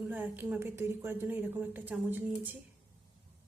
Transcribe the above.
একই মাপে তৈরি করার জন্য এরকম একটা চামচ নিয়েছি।